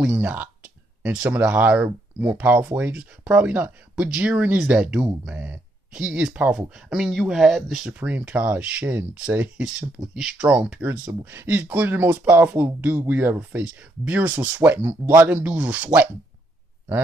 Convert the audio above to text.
Not. And some of the higher, more powerful angels? Probably not. But Jiren is that dude, man. He is powerful. I mean, you had the Supreme Kai Shin say he's simple, he's strong, pure and simple. He's clearly the most powerful dude we ever faced. Beerus was sweating. A lot of them dudes were sweating. All